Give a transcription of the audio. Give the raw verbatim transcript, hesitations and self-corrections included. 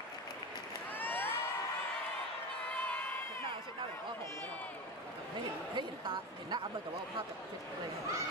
เช็ดหน้าเช็ดหน้าแบบว่าผมเลย ให้เห็นให้เห็นตาเห็นหน้าอัพเลยแต่ว่าภาพแบบเช็ดอะไรเงี้ย